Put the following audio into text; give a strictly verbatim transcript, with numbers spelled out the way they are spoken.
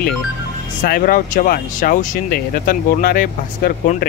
Sahebrao Chavan, Shahu Shinde, Ratan Bornare, Bhaskar Kondre.